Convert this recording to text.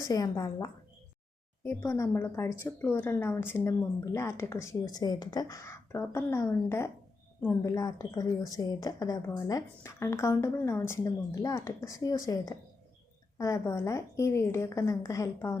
ചെയ്യാൻ പാടില്ല. ഇപ്പോൾ നമ്മൾ പഠിച്ചു പ്ലൂറൽ നൗൺസിൻ്റെ മുമ്പിൽ ആർട്ടിക്കിൾസ് യൂസ് ചെയ്തത്, പ്രോപ്പർ നൗണിന്റെ മുമ്പിൽ ആർട്ടിക്കിൾസ് യൂസ് ചെയ്ത്, അതേപോലെ അൺകൗണ്ടബിൾ നൗൺസിൻ്റെ മുമ്പിൽ ആർട്ടിക്കിൾസ് യൂസ് ചെയ്ത്. അതേപോലെ ഈ വീഡിയോ ഒക്കെ നിങ്ങൾക്ക് ഹെൽപ്പ് ആവുന്ന.